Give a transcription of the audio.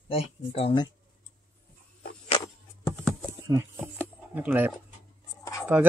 Đây mình còn đây. Rất là đẹp. Có.